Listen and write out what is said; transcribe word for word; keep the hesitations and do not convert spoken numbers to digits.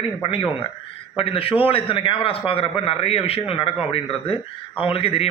நீங்கள் பண்ணிக்கோங்க. பட் இந்த ஷோவில் இத்தனை கேமராஸ் பார்க்குறப்ப நிறைய விஷயங்கள் நடக்கும் அப்படின்றது அவங்களுக்கே தெரியும்.